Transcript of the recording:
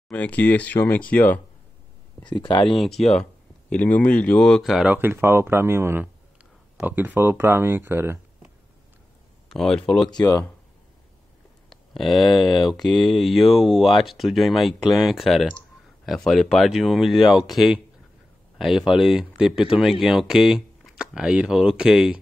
Aqui, esse homem aqui, ó. Esse carinha aqui, ó. Ele me humilhou, cara. Olha o que ele falou pra mim, mano. Olha o que ele falou pra mim, cara. Ó, ele falou aqui, ó. É, o que? You want to join my clan, cara. Aí eu falei: "Para de me humilhar, ok?" Aí eu falei: "TP to me again, ok?" Aí ele falou: "Ok."